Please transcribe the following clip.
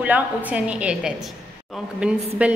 أولى وثاني إعدادي. Donc بالنسبة.